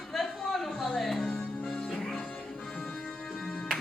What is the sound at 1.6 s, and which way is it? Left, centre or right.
Music, centre.